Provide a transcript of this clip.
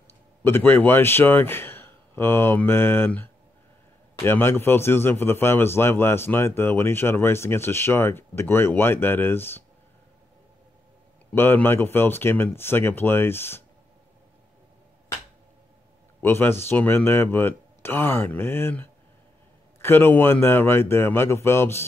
But the Great White Shark, oh man. Yeah, Michael Phelps, he was in for the fight of his life last night, though, when he tried to race against a shark, the Great White, that is. But Michael Phelps came in second place. World's fastest swimmer in there, but darn, man. Could have won that right there. Michael Phelps,